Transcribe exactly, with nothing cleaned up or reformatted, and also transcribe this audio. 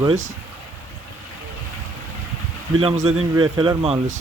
Buradayız. Villamız dediğim gibi Efeler Mahallesi.